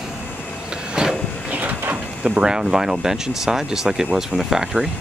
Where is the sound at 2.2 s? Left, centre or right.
Centre.